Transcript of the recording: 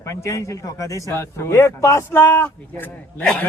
85 ठोका देशा. 1.5 ला.